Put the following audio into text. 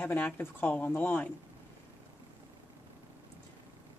Have an active call on the line.